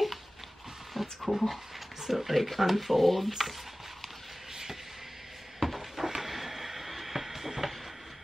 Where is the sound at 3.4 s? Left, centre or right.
Centre.